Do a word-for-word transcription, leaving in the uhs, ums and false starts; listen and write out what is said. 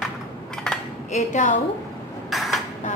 এটাও।